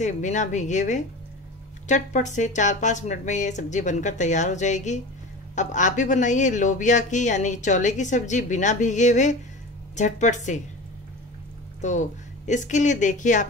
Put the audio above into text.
बिना भीगे हुए चटपट से 4-5 मिनट में ये सब्जी बनकर तैयार हो जाएगी। अब आप भी बनाइए लोबिया की यानी चौले की सब्जी बिना भीगे हुए झटपट से। तो इसके लिए देखिए आप।